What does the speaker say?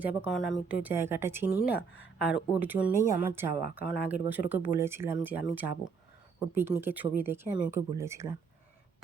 যাবো, কারণ আমি তো জায়গাটা চিনি না, আর ওর জন্যেই আমার যাওয়া। কারণ আগের বছর ওকে বলেছিলাম যে আমি যাব, ওর পিকনিকের ছবি দেখে আমি ওকে বলেছিলাম।